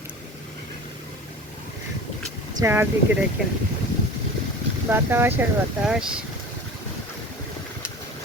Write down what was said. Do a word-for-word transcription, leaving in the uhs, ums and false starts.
চারদিকে দেখেন বাতাস আর বাতাস।